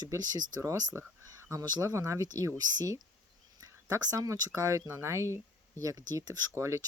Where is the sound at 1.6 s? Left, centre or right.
Right.